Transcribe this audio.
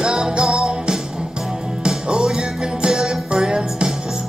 I'm gone. Oh, you can tell your friends just.